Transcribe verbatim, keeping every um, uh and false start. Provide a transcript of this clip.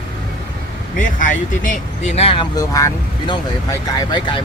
มีขายอยู่ที่นี่ที่หน้าอำเภอพานพี่น้องเหยไปไกลไปไกล.